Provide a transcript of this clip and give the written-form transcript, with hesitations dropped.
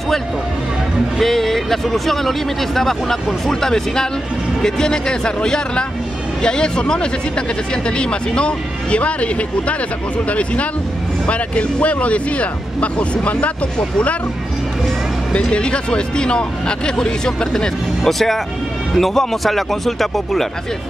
Resuelto que la solución a los límites está bajo una consulta vecinal que tiene que desarrollarla, y a eso no necesitan que se siente Lima, sino llevar y ejecutar esa consulta vecinal para que el pueblo decida bajo su mandato popular, elija su destino, a qué jurisdicción pertenece. O sea, nos vamos a la consulta popular. Así es.